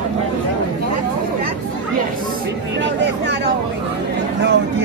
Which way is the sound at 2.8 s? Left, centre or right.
Right.